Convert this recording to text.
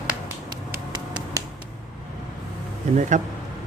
เห็นไหมครับ